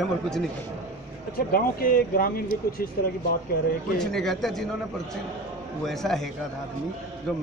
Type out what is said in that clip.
और कुछ नहीं करता। अच्छा, गांव के ग्रामीण भी कुछ इस तरह की बात कह रहे हैं कि कुछ नहीं कहते। जिन्होंने पर्ची वो ऐसा है एक आध आदमी जो।